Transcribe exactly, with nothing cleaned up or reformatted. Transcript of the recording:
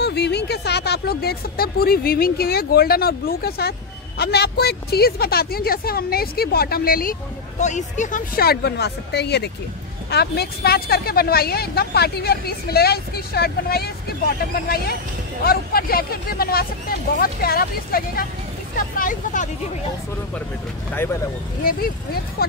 Weaving के साथ आप लोग देख सकते हैं, पूरी वीविंग की हुई है गोल्डन और ब्लू के साथ। अब मैं आपको एक चीज बताती हूँ, जैसे हमने इसकी बॉटम ले ली तो इसकी हम शर्ट बनवा सकते हैं। ये देखिए, आप मिक्स मैच करके बनवाइए, एकदम party wear piece मिलेगा। इसकी शर्ट बनवाइए, इसकी बॉटम बनवाइए और ऊपर जैकेट भी बनवा सकते हैं, बहुत प्यारा पीस लगेगा। इसका प्राइस बता दीजिए भैया। दो सौ रुपये पर मीटर, ढाई बाय वो। ये भी विथ।